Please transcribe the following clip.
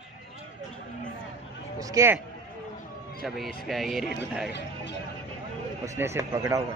उसके है? अच्छा भाई, इसका ये रेट बताया, उसने सिर्फ पकड़ा हुआ।